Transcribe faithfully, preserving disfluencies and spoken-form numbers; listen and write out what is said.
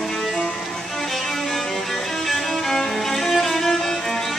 (no speech)